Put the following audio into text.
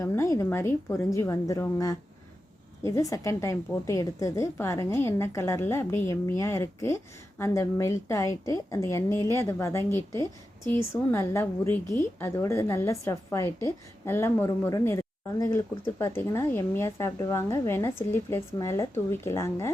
இது மாதிரி பொரிஞ்சு வந்துருங்க. இது செகண்ட் டைம் போட்டு எடுத்தது. பாருங்கள் என்ன கலரில் அப்படியே எம்மியாக இருக்குது. அந்த மெல்ட் ஆகிட்டு அந்த எண்ணெயிலே அது வதங்கிட்டு சீஸும் நல்லா உருகி அதோடு நல்லா ஸ்டஃப் ஆகிட்டு நல்லா மொறுமொறுன்னு இருக்குது. குழந்தைங்களுக்கு கொடுத்து பார்த்தீங்கன்னா எம்மியாக சாப்பிடுவாங்க. வேணால் சில்லி ஃப்ளேக்ஸ் மேலே தூவிக்கலாங்க.